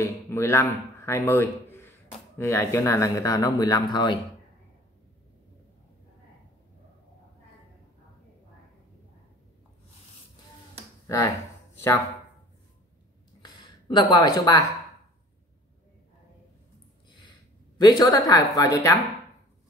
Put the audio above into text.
15, 20. Như vậy chỗ này là người ta nói 15 thôi. Rồi, xong. Chúng ta qua bài số 3. Viết số thích hợp vào chỗ chấm.